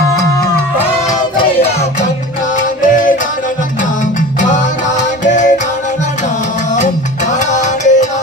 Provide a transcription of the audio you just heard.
தன்னானே நானே.